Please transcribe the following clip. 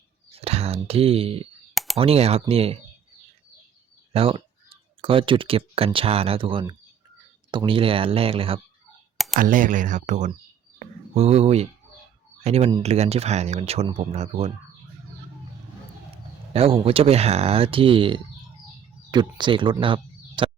สถานที่อ๋อนี่ไงครับนี่ แล้ว ก็จุดเก็บกัญชานะทุกคน ตรงนี้เลยอันแรกเลยครับ อันแรกเลยนะครับทุกคน อุ้ยอุ้ยอุ้ย ไอ้นี่มันเลือนชิบหายเลยมันชนผมนะครับทุกคน แล้วผมก็จะไปหาที่ จุดเสกรถนะครับ